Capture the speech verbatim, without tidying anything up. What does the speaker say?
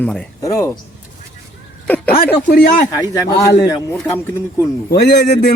মারে। ধরো। আয় টপ করি আয়। খাই যাই মোর কাম কিন্তু মুই করনু। ওই যে ওই যে।